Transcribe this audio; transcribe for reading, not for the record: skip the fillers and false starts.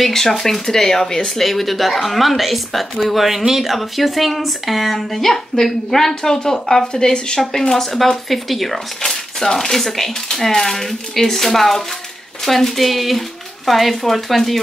Big shopping today, obviously. We do that on Mondays, but we were in need of a few things, and yeah, the grand total of today's shopping was about 50 euros. So it's okay. It's about 25 or 20.